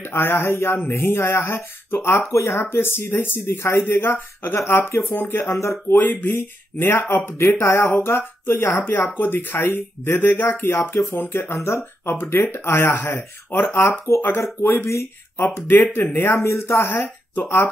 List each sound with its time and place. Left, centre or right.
0.0 s speech: left
2.6 s speech: left
5.6 s speech: left
5.9 s speech: left
8.7 s speech: left
11.1 s speech: left
11.5 s speech: left
13.7 s speech: left
15.7 s speech: left